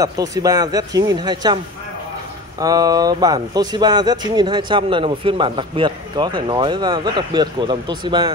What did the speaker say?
Toshiba Z9200. Bản Toshiba Z9200 này là một phiên bản đặc biệt, có thể nói là rất đặc biệt của dòng Toshiba.